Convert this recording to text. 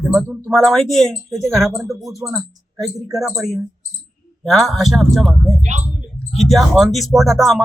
माध्यमातून तुम्हाला माहिती आहे, त्याच्या घरापर्यंत पोहोचवा ना, काहीतरी करा पर्याय. ह्या अशा आमच्या मागण्या आहेत की त्या on the spot आता आम्हाला.